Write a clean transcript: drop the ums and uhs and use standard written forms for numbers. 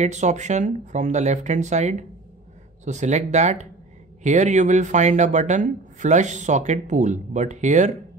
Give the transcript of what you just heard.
Option from the left hand side. So select that. Here you will find a button flush socket pool, but here